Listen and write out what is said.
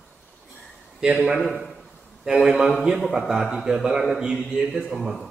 තේරුණා නේද? දැන් ඔය මං කියපු කතා ටික බලන්න ජීවිතයට සම්බන්ධ.